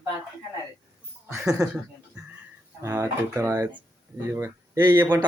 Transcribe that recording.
भात खाणार आहे. हा, ते तर आहेच. ये बघा. ए, ये पण.